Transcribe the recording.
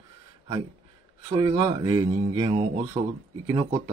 はい。それが、人間を襲う、生き残った。